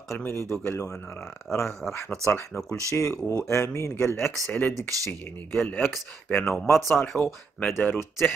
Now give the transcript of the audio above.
الميليدو قال له أنا راه حنا تصالحنا كل شيء، وأمين قال العكس على ديك الشيء، يعني قال العكس بانه ما تصالحوا ما داروا حتى.